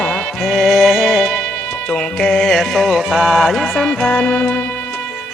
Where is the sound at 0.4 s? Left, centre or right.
Centre.